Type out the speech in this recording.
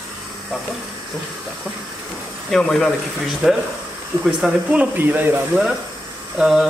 Tako, tu, tako. Imamo i veliki frižider u koji stane puno pive i radlera.